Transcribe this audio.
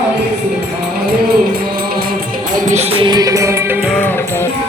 యేసు నాలోన అభిషేకం.